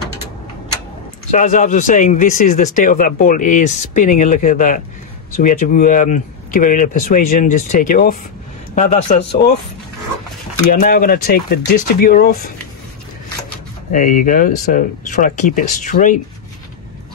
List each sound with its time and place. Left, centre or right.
1.3 s speech: centre
10.7 s speech: left
13.9 s speech: centre